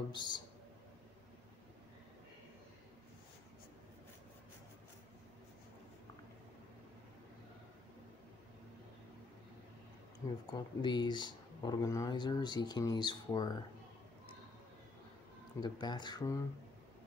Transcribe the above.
We've got these organizers you can use for the bathroom.